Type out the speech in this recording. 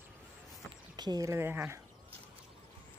โอเคเลยค่ะ